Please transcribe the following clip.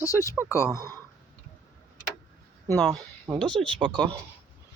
Dosyć spoko. No, dosyć spoko.